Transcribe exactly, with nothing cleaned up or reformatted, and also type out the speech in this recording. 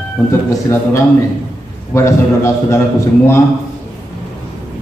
Untuk bersilaturahmi kepada saudara-saudaraku semua.